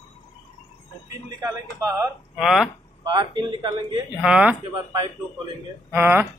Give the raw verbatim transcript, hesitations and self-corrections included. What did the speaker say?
तो पिन निकालेंगे बाहर। हाँ। बाहर पिन निकालेंगे। हाँ। उसके बाद पाइप दो खोलेंगे। हाँ।